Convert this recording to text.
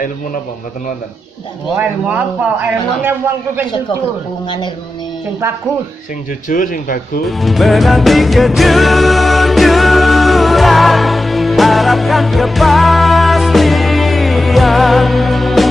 Ilmu napa mboten wonten? Oh, ilmu apa? Ilmune wong ku sing Sego jujur. Hubungan ilmune. Sing bagus. Sing jujur, sing bagus. Menanti kejujuran, harapkan kepastian.